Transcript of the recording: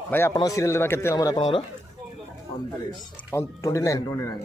ଭାଇ, ଆପଣଙ୍କ ସିରିଏଲ୍ କେତେ ନମ୍ବର ଆପଣଙ୍କର? 29। 29।